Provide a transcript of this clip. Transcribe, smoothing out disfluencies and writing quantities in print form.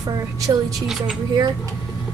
For chili cheese over here.